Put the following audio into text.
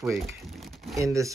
Week in this